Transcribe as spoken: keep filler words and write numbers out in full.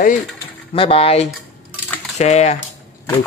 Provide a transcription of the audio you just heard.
Máy bay, xe. Điều.